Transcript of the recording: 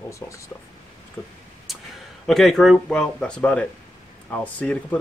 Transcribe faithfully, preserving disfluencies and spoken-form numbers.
All sorts of stuff. It's good. Okay, crew. Well, that's about it. I'll see you in a couple of